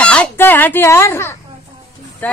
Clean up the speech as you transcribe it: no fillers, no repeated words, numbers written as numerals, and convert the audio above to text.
हट हट यार।